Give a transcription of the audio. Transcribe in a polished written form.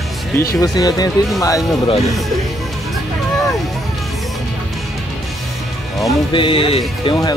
Bicho, você já tem até demais, meu brother. Vamos ver. Tem um